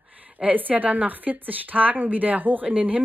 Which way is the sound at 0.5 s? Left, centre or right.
Right.